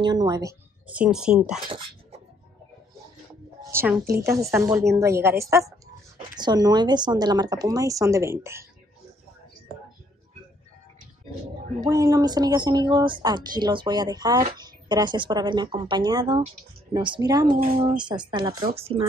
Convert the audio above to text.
9, sin cinta. Chanclitas están volviendo a llegar estas. Son 9, son de la marca Puma y son de 20. Bueno, mis amigas y amigos, aquí los voy a dejar. Gracias por haberme acompañado. Nos miramos. Hasta la próxima.